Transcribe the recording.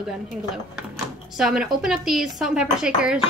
Gun and glue. So I'm going to open up these salt and pepper shakers.